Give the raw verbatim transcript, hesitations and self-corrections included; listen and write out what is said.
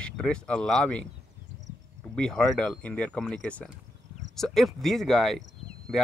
Stress allowing to be hurdle in their communication. So if these guy, they